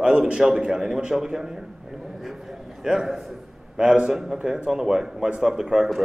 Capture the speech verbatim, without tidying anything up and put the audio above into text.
I live in Shelby County. Anyone Shelby County here? Anyone? Yeah. Madison. Okay, it's on the way. I might stop at the Cracker Barrel.